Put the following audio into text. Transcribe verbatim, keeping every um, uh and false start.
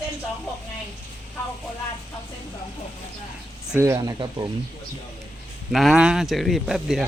ส้นสองหกไง เข้าโคราชเข้าเส้นสองหกแล้วก็ เสื้อนะครับผม นะเจอรี่แป๊บเดียว